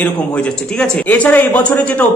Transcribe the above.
এরকম হয়ে যাচ্ছে, ঠিক আছে। এছাড়া এই বছরে যেটা